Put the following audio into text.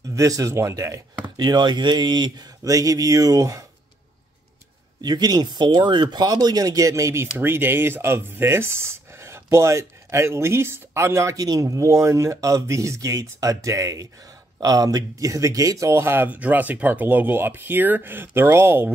This is one day. You know, like they give you, you're getting four, you're probably going to get maybe 3 days of this, but at least I'm not getting one of these gates a day. The gates all have Jurassic Park logo up here. They're all